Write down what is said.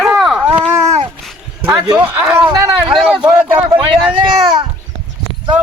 આ જો આ ના, ના, અરે, છોકરો ખોઈ નાખશે.